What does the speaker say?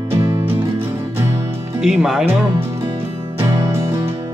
E minor.